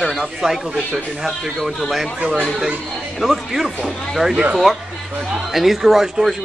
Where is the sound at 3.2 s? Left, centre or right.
Centre.